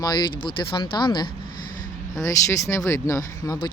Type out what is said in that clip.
Мають бути фонтани, але щось не видно. Мабуть,